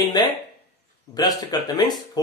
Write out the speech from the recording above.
में ब्रस्ट करते हैं, मीन्स।